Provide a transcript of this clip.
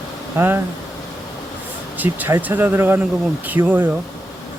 아, 집 잘 찾아 들어가는 거 보면 귀여워요.